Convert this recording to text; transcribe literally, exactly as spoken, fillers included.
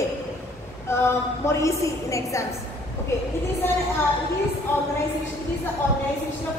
Uh, more easy in exams. Okay, it is an uh, it is organization. It is the organization of.